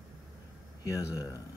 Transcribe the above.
He has a